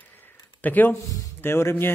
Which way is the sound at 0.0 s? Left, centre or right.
Left.